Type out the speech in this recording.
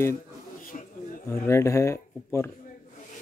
Red है ऊपर।